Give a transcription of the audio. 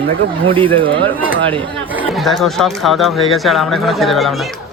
দেখো ভুঁড়ি, দেখো, আরে। দেখো সব খাওয়া দাওয়া হয়ে গেছে আর আমরা এখনো খেতে পেলাম না।